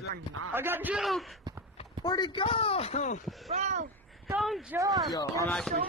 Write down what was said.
I got juked! Where'd it go? Bro, don't jump. Yo, I'm actually.